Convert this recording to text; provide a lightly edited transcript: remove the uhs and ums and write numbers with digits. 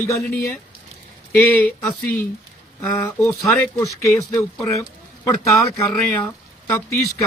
گل نہیں ہے۔ ایہہ اسیں اوہ سارے کجھ کیس دے اپر پڑتال کر رہے ہاں، تفتیش۔